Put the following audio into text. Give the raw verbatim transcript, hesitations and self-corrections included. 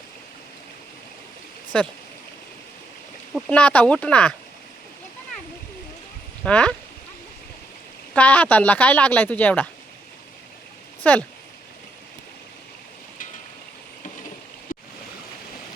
चल, उठ ना आता, उठ ना. हा, काय हातांना काय लागलाय तुझ्या एवढा? चल.